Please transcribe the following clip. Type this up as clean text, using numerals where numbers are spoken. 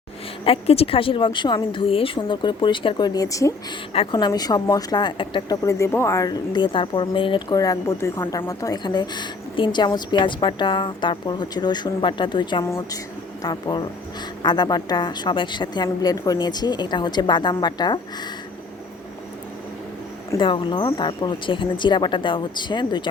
1 KG খাসির মাংস আমি ধুয়ে সুন্দর করে পরিষ্কার করে নিয়েছি। এখন আমি সব মশলা একটা একটা করে দেব আর দিয়ে তারপর ম্যারিনেট করে রাখবো 2 ঘন্টার মতো। এখানে 3 চামচ পেঁয়াজ বাটা, তারপর হচ্ছে রসুন বাটা 2 চামচ, তারপর আদা বাটা সব একসাথে আমি ব্লেন্ড করে নিয়েছি। এটা হচ্ছে বাদাম বাটা দেওয়া হলো, তারপর হচ্ছে এখানে জিরা বাটা দেওয়া হচ্ছে 2।